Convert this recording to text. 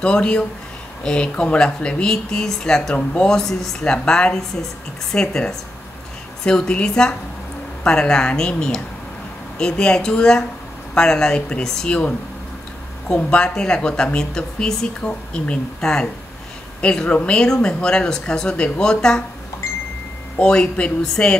Como la flebitis, la trombosis, las varices, etc. Se utiliza para la anemia, es de ayuda para la depresión, combate el agotamiento físico y mental. El romero mejora los casos de gota o hiperuricemia.